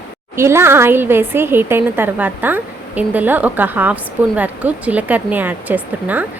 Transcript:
ఇలా ఆయిల్ వేసి హీట్ అయిన తర్వాత ఇందులో ఒక హాఫ్ స్పూన్ వరకు జీలకర్రని యాడ్ చేస్తున్నా.